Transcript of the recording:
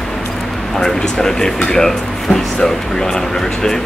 All right, we just got our day figured out. Pretty stoked. We're going on a river today.